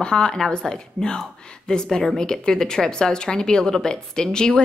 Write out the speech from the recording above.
And I was like, no, this better make it through the trip. So I was trying to be a little bit stingy with